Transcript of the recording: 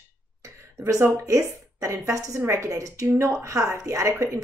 The result is that investors and regulators do not have the adequate